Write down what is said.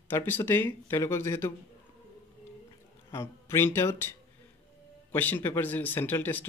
তাৰপিছতেই তেওঁলোকক যিহেতু print out question paper, central test.